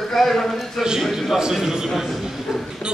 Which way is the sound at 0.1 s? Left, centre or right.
Centre.